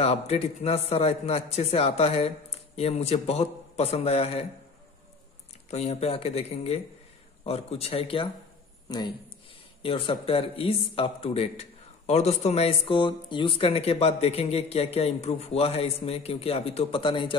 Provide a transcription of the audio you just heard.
Update इतना सारा इतना अच्छे से आता है, ये मुझे बहुत पसंद आया है। तो यहाँ पे आके देखेंगे और कुछ है क्या, नहीं, your software is up to date. और दोस्तों मैं इसको यूज करने के बाद देखेंगे क्या क्या इम्प्रूव हुआ है इसमें, क्योंकि अभी तो पता नहीं चला।